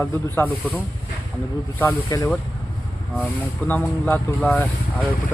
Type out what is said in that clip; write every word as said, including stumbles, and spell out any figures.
दूध चालू करू आणि दूध चालू केल्यावर अं, मग पुन्हा मग लातूरला अ, कुठं.